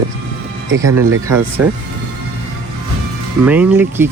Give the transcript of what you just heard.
এখানে লেখা আছে মেইনলি কি।